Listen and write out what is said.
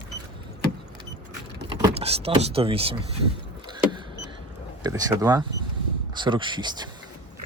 100, 108, 52, 46.